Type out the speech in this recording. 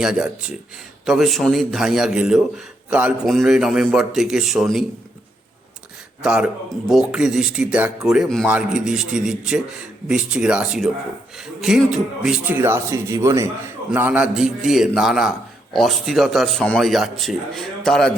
যাচ্ছে। তবে শনির ধাইয়া গেলেও কাল 15ই নভেম্বর থেকে শনি তার বক্রী দৃষ্টি ত্যাগ করে মার্গী দৃষ্টি দিচ্ছে বৃশ্চিক রাশির ওপর। কিন্তু বৃশ্চিক রাশির জীবনে নানা দিক দিয়ে নানা অস্থিরতার সময় যাচ্ছে। তারা।